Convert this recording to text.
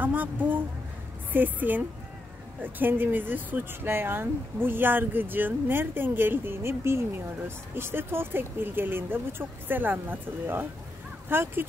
Ama bu sesin, kendimizi suçlayan bu yargıcın nereden geldiğini bilmiyoruz. İşte Toltek bilgeliğinde bu çok güzel anlatılıyor. Ta